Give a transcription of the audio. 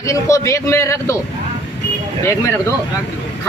इनको बैग में रख दो, बैग में रख दो।